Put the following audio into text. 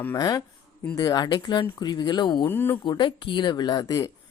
இந்த அடைக்கலான் குருவிகளை ஒன்று கூட கீழே விழாது.